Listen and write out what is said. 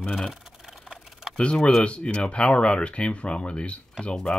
Minute. This is where those, you know, power routers came from, were these old routers.